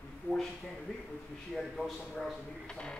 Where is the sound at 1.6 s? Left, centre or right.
Centre.